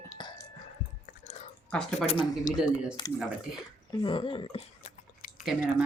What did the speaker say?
కష్టపడి మనకి వీడియోలు చేస్తుంది కాబట్టి కెమెరా.